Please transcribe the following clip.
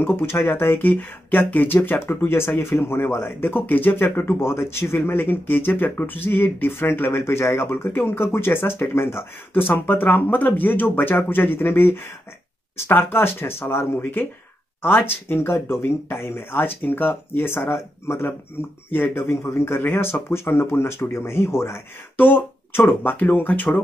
उनको पूछा जाता है कि क्या KGF chapter 2 जैसा ये फिल्म होने वाला है। देखो KGF chapter 2 बहुत अच्छी फिल्म है, लेकिन KGF chapter 2 से ये डिफरेंट लेवल पे जाएगा बोल करके उनका कुछ ऐसा स्टेटमेंट था। तो संपत राम, मतलब ये जो बचा कुचा जितने भी स्टारकास्ट हैं सलार मूवी के, आज इनका डबिंग टाइम है, आज इनका ये सारा मतलब ये डबिंग फबिंग कर रहे हैं, सब कुछ अन्नपूर्णा स्टूडियो में ही हो रहा है। तो छोड़ो बाकी लोगों का छोड़ो।